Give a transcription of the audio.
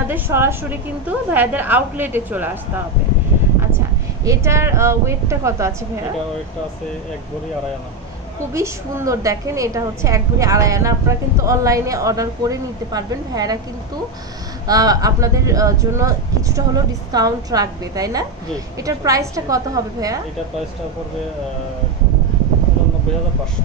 আপনাদের সরাসরি কিন্তু ভাইয়াদের আউটলেটে চলে আসতে হবে। আচ্ছা, এটার ওয়েটটা কত আছে ভাইয়া? এটা ওয়েটটা আছে 1 ভরি 2.5 আনা। খুবই সুন্দর দেখেন, এটা হচ্ছে 1 ভরি 2.5 আনা। আপনারা কিন্তু অনলাইনে অর্ডার করে নিতে পারবেন। ভাইয়ারা কিন্তু আপনাদের জন্য কিছুটা হলেও ডিসকাউন্ট রাখবে, তাই না? জি। এটার প্রাইসটা কত হবে ভাইয়া? এটার প্রাইসটা পড়বে 89,500।